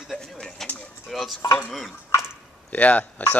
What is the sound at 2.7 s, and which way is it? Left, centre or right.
Speech, left.